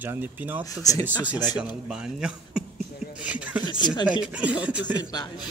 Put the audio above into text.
Gianni e Pinotto che adesso si recano al bagno. Gianni e Pinotto sei bagno.